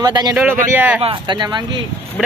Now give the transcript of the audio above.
Coba tanya dulu ke dia. Coba tanya Manggi.